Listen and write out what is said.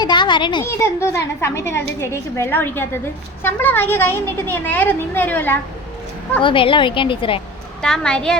ഇതാ വരണേ. നീ ഇതെന്തോന്നാണ് സമയത്ത് കാലത്ത് ചെടിക്ക് വെള്ളം ഒഴിക്കാത്തത്? ശമ്പളം വാങ്ങിയ കൈ നിന്നിട്ട് നീ നേരെ നിന്ന് തരുമല്ല. ഓ, വെള്ളം ഒഴിക്കാൻ ടീച്ചറെ. താൻ മര്യാദ.